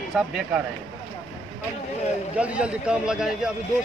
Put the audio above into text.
सब बेकार है। हम जल्दी जल्दी काम लगाएंगे। अभी दो।